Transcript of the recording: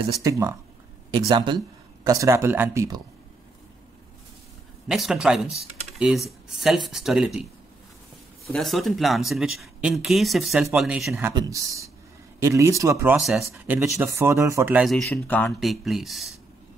The stigma. Example, custard apple and peepal. Next contrivance is self-sterility. So there are certain plants in which, in case if self-pollination happens, it leads to a process in which the further fertilization can't take place.